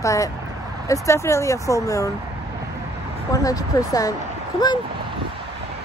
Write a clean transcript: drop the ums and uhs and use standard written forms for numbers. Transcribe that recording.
But it's definitely a full moon. 100%. Come on.